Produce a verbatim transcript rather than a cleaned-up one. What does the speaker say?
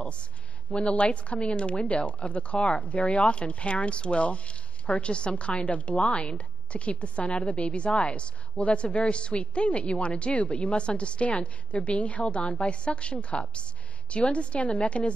When the light's coming in the window of the car, very often parents will purchase some kind of blind to keep the sun out of the baby's eyes. Well, that's a very sweet thing that you want to do, but you must understand they're being held on by suction cups. Do you understand the mechanism?